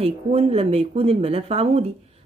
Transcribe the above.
هيكون لما يكون الملف عمودي.